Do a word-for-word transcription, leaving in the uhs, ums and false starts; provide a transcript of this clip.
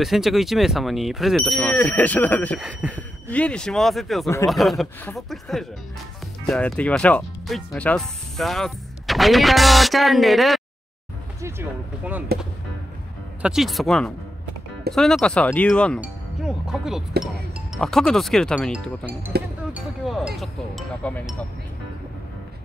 先着いち名様にプレゼントします。いやいや、ちょっと待って、家にしまわせてよ、それは。飾っときたいじゃん。じゃあやっていきましょう。はい、お願いします。じゃあ、あゆ太郎チャンネル。立ち位置が俺ここなんだよ。立ち位置そこなの？それなんかさ、理由あんの？こっちの方が角度つくかな。あ、角度つけるためにってことね。ケンタ打つときはちょっと中めに立って。